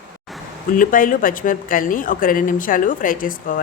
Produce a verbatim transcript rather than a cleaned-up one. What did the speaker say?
ఉల్లిపాయలు పచ్చిమిరపకాయలని ఒక రెండు నిమిషాలు ఫ్రై చేసుకోవాలి.